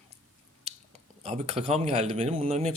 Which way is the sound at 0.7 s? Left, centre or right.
Centre.